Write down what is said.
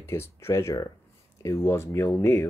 Treasure. It was Mjolnir.